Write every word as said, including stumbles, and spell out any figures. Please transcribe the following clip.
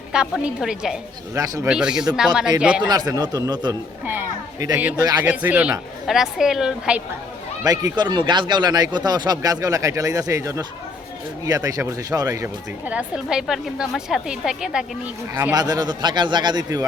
কাঁপুনি ধরে যায়। রাসেল ভাইপার কিন্তু বিষ নামানো যায় না। নতুন আসছে, নতুন নতুন। হ্যাঁ, এই এটা কিন্তু আগে ছিল হচ্ছে সেই না। Russell viper. ভাই কি করবো, গাছ গাওলা নাই কোথাও, সব গাছ গাওলা কাইটা লাইতাছে, এই জন্য ইয়াতে এসে পড়ছি, শহরে এসে পড়ছি। রাসেল ভাইপার কিন্তু আমার সাথেই থাকে, তাকে নিয়ে ঘুরছি আমি। আমাদেরও তো থাকার জায়গা দিতে হবে।